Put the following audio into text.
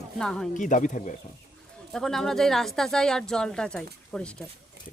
না, হয়নি। কি দাবি থাকবে এখন? এখন আমরা যে রাস্তা চাই আর জলটা চাই পরিষ্কার।